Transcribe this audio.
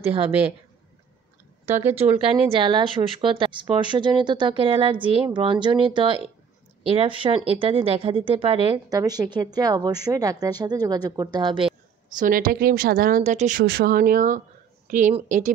হবে। ত্বকে চুলকানি, জ্বালা, শুষ্কতা, স্পর্শজনিত ত্বকের অ্যালার্জি, ব্রণজনিত ইরাপশন ইত্যাদি দেখা দিতে পারে। তবে সেক্ষেত্রে অবশ্যই ডাক্তারের সাথে যোগাযোগ করতে হবে। সোনেটা ক্রিম সাধারণত একটি সুসহনীয় ক্রিম। এটি